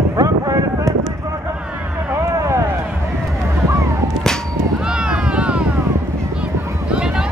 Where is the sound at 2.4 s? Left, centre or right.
Right.